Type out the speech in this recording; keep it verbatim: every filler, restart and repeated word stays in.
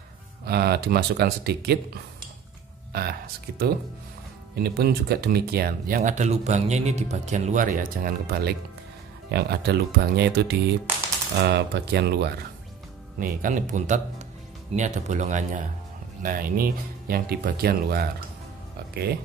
Uh, dimasukkan sedikit. Ah, segitu. Ini pun juga demikian. Yang ada lubangnya ini di bagian luar ya, jangan kebalik. Yang ada lubangnya itu di uh, bagian luar. Nih kan buntat, ini ada bolongannya. Nah, ini yang di bagian luar. Oke.